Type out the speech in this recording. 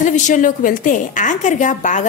అసలు విషయంలోకి వెళ్తే యాంకర్ గా బాగా